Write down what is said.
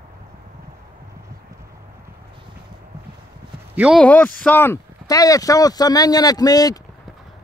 Jó hosszan! Teljesen hosszan menjenek még!